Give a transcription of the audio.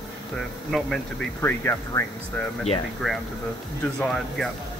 They're not meant to be pre-gapped rings, they're meant to be ground to the desired gap.